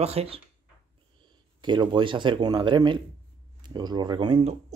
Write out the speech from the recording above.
Bajes, que lo podéis hacer con una Dremel, yo os lo recomiendo.